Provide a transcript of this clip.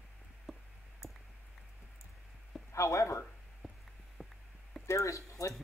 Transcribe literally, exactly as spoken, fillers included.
However, there is plenty.